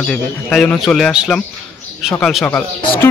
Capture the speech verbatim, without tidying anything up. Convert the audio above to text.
দেবে, তাই জন্য চলে আসলাম সকাল সকাল।